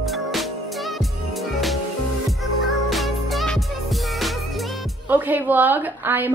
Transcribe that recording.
Okay vlog, I am